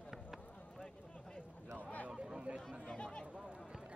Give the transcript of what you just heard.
Lau, lau, lau, ne, ne, dong ma.